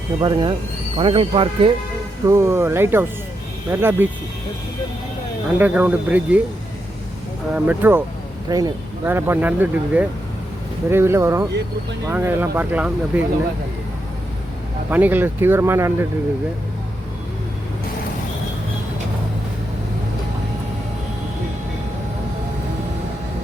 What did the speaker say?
இங்கே பாருங்கள், Panagal park to light house Marina beach underground bridge metro train வேலைப்பாடு நடந்துகிட்டு இருக்குது. விரைவில் வரும். வாங்க எல்லாம் பார்க்கலாம் எப்படி இருக்குன்னு. பணிகள் தீவிரமாக நடந்துகிட்டு இருக்குது.